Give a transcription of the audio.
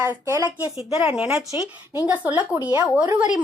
கேளக்கிய சித்தரை நினைச்சு நீங்கள் சொல்லக்கூடிய ஒரு வரி.